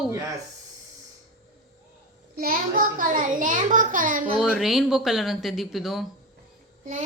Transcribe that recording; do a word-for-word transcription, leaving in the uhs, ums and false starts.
Yes. Rainbow colour, rainbow colour. ಓ, rainbow colour ಅಂತೆ ದೀಪಿದು.